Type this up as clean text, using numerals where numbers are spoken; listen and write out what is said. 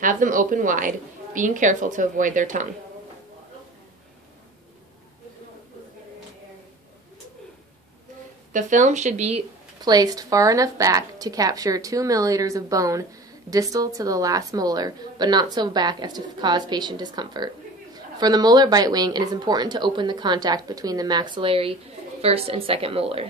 Have them open wide, being careful to avoid their tongue. The film should be placed far enough back to capture 2 milliliters of bone distal to the last molar, but not so back as to cause patient discomfort. For the molar bitewing, it is important to open the contact between the maxillary first and second molar.